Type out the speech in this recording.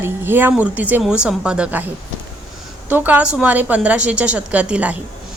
हे ह्या मूर्तीचे मूळ संपादक आहेत. तो काळ सुमारे 1500च्या शतकातील आहे.